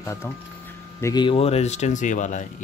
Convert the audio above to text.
दिखाता हूँ। देखिए वो रेजिस्टेंस ये वाला है।